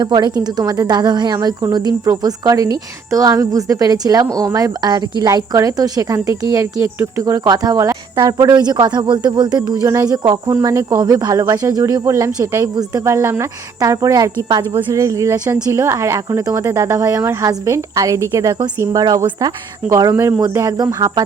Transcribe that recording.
পড়ে, কিন্তু তোমাদের দাদাভাই আমায় কোনো দিন প্রপোজ করেনি। তো আমি বুঝতে পেরেছিলাম ও আমায় আর কি লাইক করে, তো সেখান থেকেই আর কি একটু একটু করে কথা বলা। তারপরে ওই যে কথা বলতে বলতে দুজনায় যে কখন মানে কবে ভালোবাসায় জড়িয়ে পড়লাম সেটাই বুঝতে পারলাম না। তারপরে আর কি 5 বছরের রিলেশন ছিল, আর এখনও তোমাদের দাদাভাই আমার হাজবেন্ড। আর এদিকে দেখো সিম্বার অবস্থা, গরমের মধ্যে একদম হাঁপা।